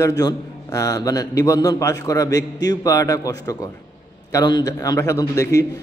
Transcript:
জন মানে নিবন্ধন পাশ করা ব্যক্তিও পাওয়াটা কষ্টকর। কারণ আমরা সাধারণত দেখি।